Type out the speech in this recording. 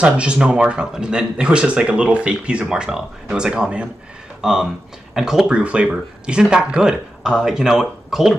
Sudden, just no marshmallow. And then it was just like a little fake piece of marshmallow. And it was like, oh man. And cold brew flavor isn't that good. You know, cold